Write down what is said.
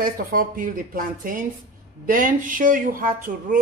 First of all, peel the plantains, then show you how to roast.